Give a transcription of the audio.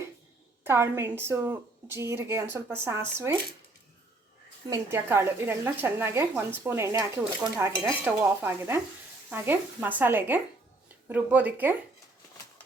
ಕಾಳು ಮೆಣಸು, ಜೀರಿಗೆ, ಒಂದು ಸ್ವಲ್ಪ ಸಾಸಿವೆ, ಮೆಂತ್ಯ ಕಾಳು ಇದೆಲ್ಲ ಚೆನ್ನಾಗಿ ಒಂದು ಸ್ಪೂನ್ ಎಣ್ಣೆ ಹಾಕಿ ಹುರ್ಕೊಂಡು ಆಗಿದೆ. ಸ್ಟವ್ ಆಫ್ ಆಗಿದೆ. ಹಾಗೆ ಮಸಾಲೆಗೆ ರುಬ್ಬೋದಕ್ಕೆ.